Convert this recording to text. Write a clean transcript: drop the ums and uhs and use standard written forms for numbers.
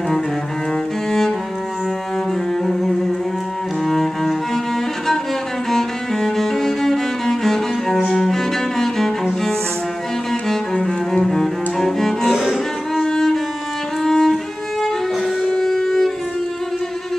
(no speech)